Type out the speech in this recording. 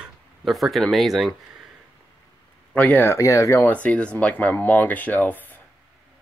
They're freaking amazing. Oh yeah, if y'all want to see, this is like my manga shelf.